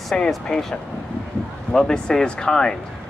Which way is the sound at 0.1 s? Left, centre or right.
Centre.